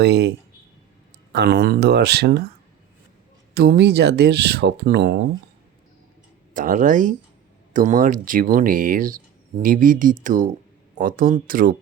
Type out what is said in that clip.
আনন্দ আসে না? তুমি যাদের স্বপ্ন, তারাই তোমার জীবনের নিবেদিত অতন্ত্র।